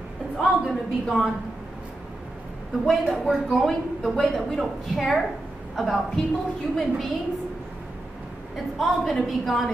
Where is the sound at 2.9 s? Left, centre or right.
Centre.